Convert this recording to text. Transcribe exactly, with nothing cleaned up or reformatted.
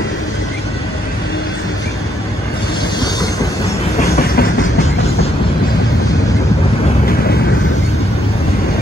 (no speech)